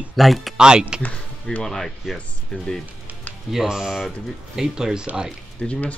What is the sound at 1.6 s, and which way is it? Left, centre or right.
Speech, centre.